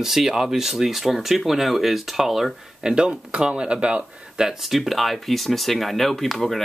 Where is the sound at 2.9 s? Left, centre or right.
Centre.